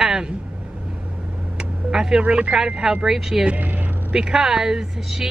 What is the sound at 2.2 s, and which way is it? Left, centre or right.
Speech, right.